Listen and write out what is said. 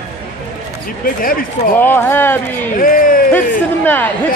Keep big heavy sprawl. Sprawl heavy. Hey. Hips to the mat. Hips.